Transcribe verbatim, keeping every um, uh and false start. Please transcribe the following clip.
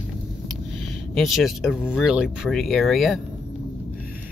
It's just a really pretty area.